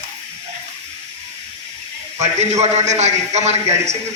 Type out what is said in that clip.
పట్టించుకోవటం అంటే నాకు ఇంకా మనకి గడిచింది.